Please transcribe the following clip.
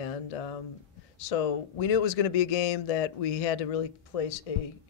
And so we knew it was going to be a game that we had to really place a